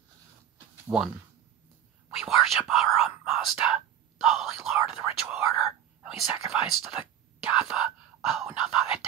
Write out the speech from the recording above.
1. We worship Ahura Mazda, the Holy Lord of the Ritual Order, and we sacrifice to the Gatha Ahuna.